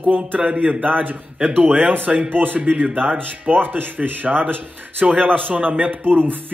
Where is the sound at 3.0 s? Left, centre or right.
Right.